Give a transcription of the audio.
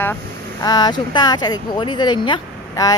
chúng ta chạy dịch vụ đi gia đình nhá. Đấy.